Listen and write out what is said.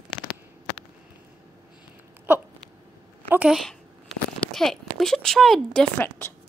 Oh, okay. Okay, we should try a different.